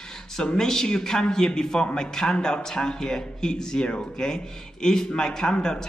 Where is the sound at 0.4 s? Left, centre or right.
Centre.